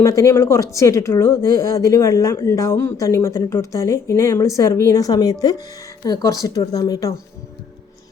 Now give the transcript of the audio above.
തണ്ണിമത്തന് നമ്മൾ കുറച്ചേ ഇട്ടിട്ടുള്ളൂ. ഇത് അതിൽ വെള്ളം ഉണ്ടാവും തണ്ണിമത്തൻ ഇട്ട് കൊടുത്താൽ. പിന്നെ നമ്മൾ സെർവ് ചെയ്യുന്ന സമയത്ത് കുറച്ചിട്ട് കൊടുത്താൽ മതി കേട്ടോ.